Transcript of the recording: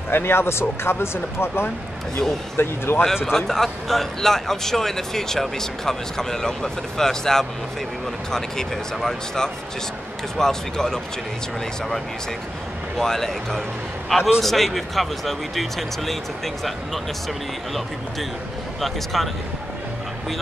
Any other sort of covers in the pipeline that you'd like to do? I'm sure in the future there'll be some covers coming along, but for the first album, I think we want to kind of keep it as our own stuff, just because whilst we got an opportunity to release our own music, why let it go? I will say with covers though, we do tend to lean to things that not necessarily a lot of people do. Like it's kind of, we